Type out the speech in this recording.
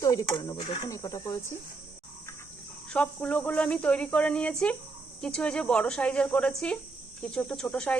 তৈরি করে নেবো। দেখুন এই কটা করেছি। সব কুলোগুলো আমি তৈরি করে নিয়েছি। কিছু এই যে বড় সাইজের করেছি, কিছু একটু ছোট সাইজ।